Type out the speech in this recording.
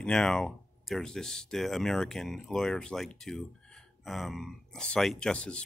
Now, there's this, the American lawyers like to cite Justice